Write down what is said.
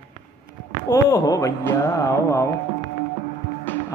ओहो भैया, आओ आओ।